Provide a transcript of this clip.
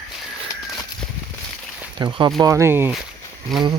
แถวขอบบ่อนี่มัน